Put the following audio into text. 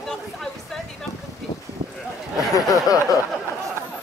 I will certainly not compete.